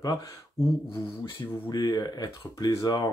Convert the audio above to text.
Pas, ou si vous voulez être plaisant.